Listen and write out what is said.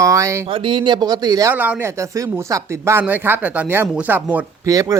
อย พอดีเนี่ยปกติแล้วเราเนี่ยจะซื้อหมูสับติดบ้านไว้ครับ แต่ตอนนี้หมูสับหมดพีเอฟก็เลย